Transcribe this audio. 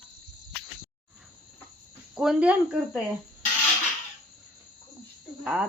कोण ध्यान करतय?